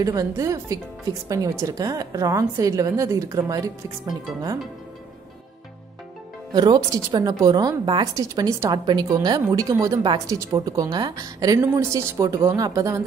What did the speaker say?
வந்து ஃபிக்ஸ் பண்ணி வச்சுருக்கேன். ராங் சைடில் வந்து அது இருக்கிற மாதிரி ஃபிக்ஸ் பண்ணிக்கோங்க. ரோப் ஸ்டிச் பண்ண போகிறோம். பேக் ஸ்டிச் பண்ணி ஸ்டார்ட் பண்ணிக்கோங்க. முடிக்கும் போதும் பேக் ஸ்டிச் போட்டுக்கோங்க. 2-3 ஸ்டிச் போட்டுக்கோங்க. அப்போ தான் வந்து